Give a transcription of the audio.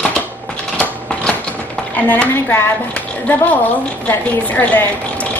And then I'm going to grab the bowl that these, or the